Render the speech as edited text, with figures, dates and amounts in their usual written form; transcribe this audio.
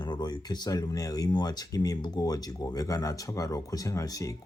육해살 눈에 의무와 책임이 무거워지고 외가나 처가로 고생할 수 있고.